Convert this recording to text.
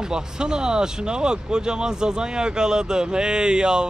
Baksana şuna bak, kocaman sazan yakaladım. Hey yavrum.